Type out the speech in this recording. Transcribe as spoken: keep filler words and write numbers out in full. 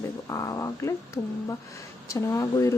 ಆವಾಗಲೇ ತುಂಬ ಚೆನ್ನಾಗೂ ಇರುತ್ತೆ.